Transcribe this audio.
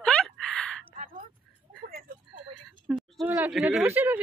दसे दसे।